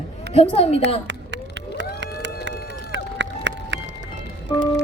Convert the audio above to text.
감사합니다.